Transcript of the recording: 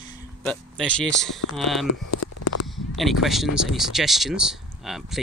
But there she is. Any questions, any suggestions, please.